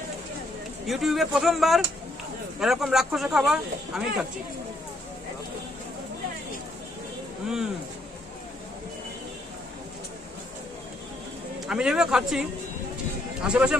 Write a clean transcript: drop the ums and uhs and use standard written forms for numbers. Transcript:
ইউটিউবে প্রথমবার এরকম রাক্ষসে খাবার আমি খাচ্ছি। আমি যেভাবে খাচ্ছি আশেপাশে।